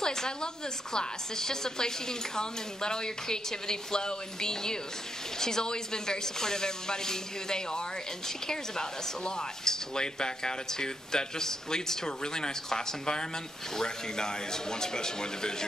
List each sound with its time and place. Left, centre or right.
0.0 s speech: left